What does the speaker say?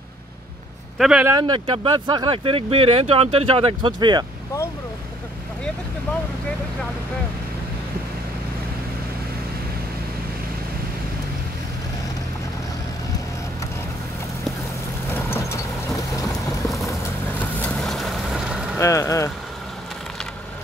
انتبه لأنك كبات صخرة كتير كبيرة، انتوا عم ترجعوا بدك تفوت فيها. بعمره وحياة أختي بعمره جاي ارجع على الباب.